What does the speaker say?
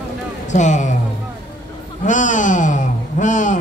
자, 하나, 하나.